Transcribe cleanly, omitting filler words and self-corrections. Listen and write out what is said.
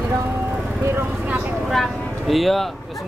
Irung sing akeh kurang. Iya, wis.